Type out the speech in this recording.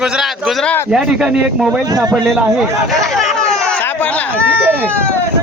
गुजरात, गुजरात. या ठिकाणी एक मोबाईल सापडलेला आहे. सापडला. ठीक आहे.